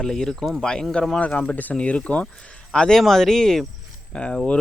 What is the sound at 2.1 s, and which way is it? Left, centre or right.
Speech, left.